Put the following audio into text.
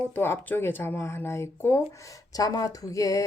또 앞쪽에 자마 하나 있고 자마 두 개.